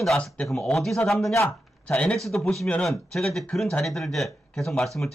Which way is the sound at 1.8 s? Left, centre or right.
Centre.